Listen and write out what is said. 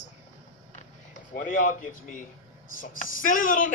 If one of y'all gives me some silly little